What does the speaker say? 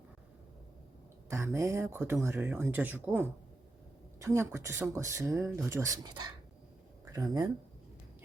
그 다음에 고등어를 얹어주고 청양고추 썬 것을 넣어주었습니다. 그러면